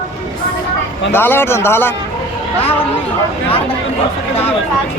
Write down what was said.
10ला वाटतं, 10ला.